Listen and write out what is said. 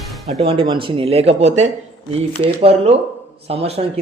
అటువంటి మనిషిని. లేకపోతే ఈ పేపర్లు సంవత్సరం.